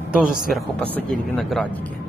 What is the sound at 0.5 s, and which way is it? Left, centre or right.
Speech, centre.